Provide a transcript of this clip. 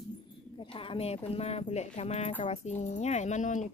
ก็ถ้าแม่เพิ่นมาพู้นแหละ ถ้ามาก็ว่าสิย้ายมานอนอยู่